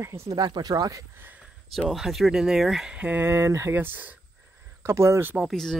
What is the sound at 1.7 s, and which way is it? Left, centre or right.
Speech, centre.